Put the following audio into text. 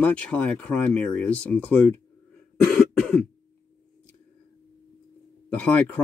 Much higher crime areas include the high crime.